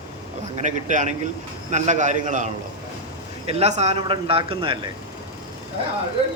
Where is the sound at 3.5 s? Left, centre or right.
Right.